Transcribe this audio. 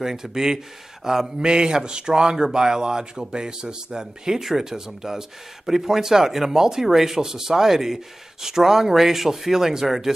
Going to be, may have a stronger biological basis than patriotism does. But he points out, in a multiracial society, strong racial feelings are a